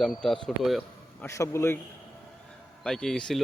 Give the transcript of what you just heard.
জামটা ছোট, আর সবগুলোই পাইকে গেছিল।